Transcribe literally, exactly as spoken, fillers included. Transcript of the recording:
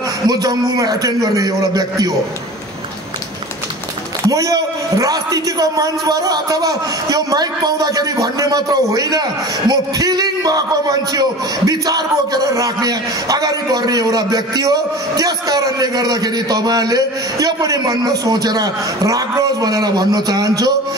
म जङ्गुमा एटेन्ड गर्ने एउटा व्यक्ति हो। म यो राजनीतिको मञ्चबाट अथवा यो माइक पाउँदाखेरि भन्ने मात्र होइन, म फिलिङ भएको मान्छे हो, विचार बोकेर राख्ने अगाडि बढ्ने एउटा व्यक्ति हो। त्यस कारणले गर्दाखेरि तपाईँहरूले यो पनि मनमा सोचेर राख्नुहोस् भनेर भन्न चाहन्छु।